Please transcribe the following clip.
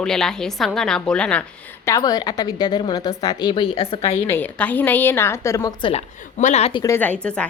आहे, सांगा ना, बोला ना. त्यावर आता विद्याधर म्हणत असतात, ए बाई, असं काही नाही आहे. काही नाही आहे ना, तर मग चला, मला तिकडे जायचंच आहे.